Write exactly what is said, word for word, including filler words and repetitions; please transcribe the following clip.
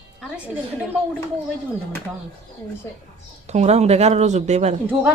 आरो सेन्देलखौ दंबावो दंबावो बायदि मोनदोंमोनथ' आं। थंग्रा थंग्राया गार'जोबदो एबार।